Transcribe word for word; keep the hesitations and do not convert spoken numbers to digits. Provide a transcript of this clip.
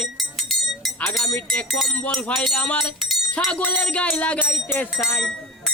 আগামীতে কম্বল ভাই আমার ছাগলের গায়ে লাগাইতে চাই।